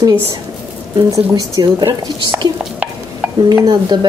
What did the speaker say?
Смесь загустела практически. Мне надо добавить.